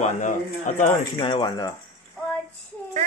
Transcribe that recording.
玩了？阿昭，你去哪里玩了？我去。